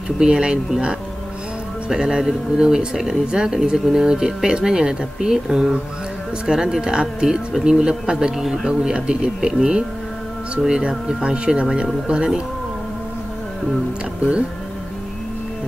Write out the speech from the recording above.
Cuba yang lain pula. Sebab kalau dia guna website Kak Niza, Kak Niza guna Jetpack sebenarnya. Tapi sekarang dia tak update. Sebab minggu lepas bagi baru dia update Jetpack ni. So dia dah punya function dah banyak berubah lah ni. Tak apa.